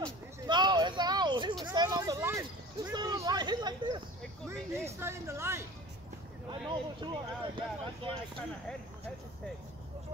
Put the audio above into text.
No, it's out. He was standing on the line. He was standing on the line. He's like this. He stay in the line. I know for sure. Yeah, that's why I kind of hesitate.